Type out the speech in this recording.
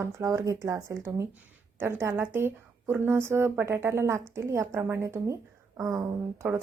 Cornflower घेतला असेल तुम्ही तर त्याला ते पूर्ण असं बटाट्याला लागतील याप्रमाणे तुम्ही थोडं.